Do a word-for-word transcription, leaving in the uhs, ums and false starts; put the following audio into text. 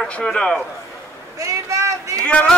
Trudeau. Viva, viva!